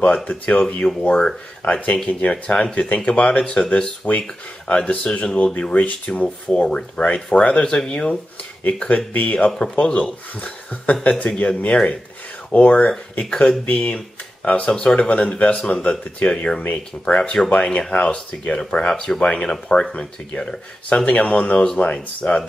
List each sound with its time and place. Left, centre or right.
0.0 s speech: left
1.0 s speech: centre; by 9.5 s left
9.8 s speech: left
13.2 s speech: centre
16.2 s speech: left
16.7 s speech: left